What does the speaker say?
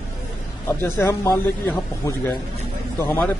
अब जैसे हम मान लें कि यहाँ पहुंच गए तो हमारे।